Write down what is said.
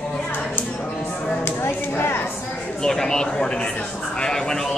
I like your hat. Look, I'm all coordinated. I went all